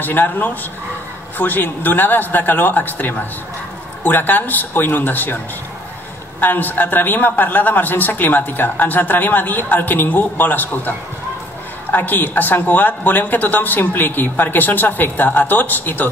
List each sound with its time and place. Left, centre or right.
0.0 s speech: left
6.4 s speech: left